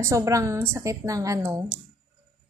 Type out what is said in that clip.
Sobrang sakit ng ano.